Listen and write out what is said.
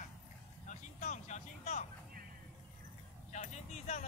小心动，小心动，小心地上的。